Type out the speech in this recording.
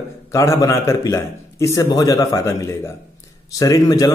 काढ़ा बनाकर पिलाएं, इससे बहुत ज्यादा फायदा मिलेगा। शरीर में जलन।